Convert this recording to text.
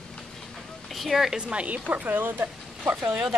Here is my ePortfolio that